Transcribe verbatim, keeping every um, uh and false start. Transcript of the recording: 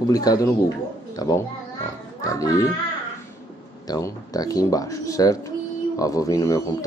Publicado no Google, tá bom? Ó, tá ali. Então, tá aqui embaixo, certo? Ó, vou vir no meu computador.